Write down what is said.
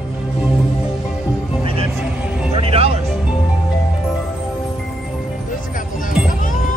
Hey, that's $30. Lose a couple though. Come on.